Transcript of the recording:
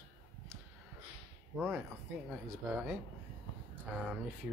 Right, I think that is about it. If you